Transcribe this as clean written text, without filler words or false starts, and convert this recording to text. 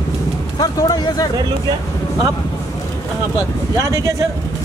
Sir थोड़ा ये side. Sir look है आप, हाँ बस यहाँ देखिए सर।